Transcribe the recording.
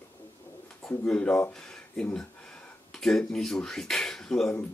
Kugel da in Gelb nicht so schick.